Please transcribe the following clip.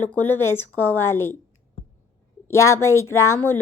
యాలకులు వేసుకోవాలి. 50 గ్రాములు.